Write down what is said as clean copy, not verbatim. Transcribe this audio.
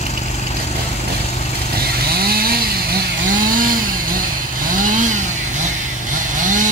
(no speech)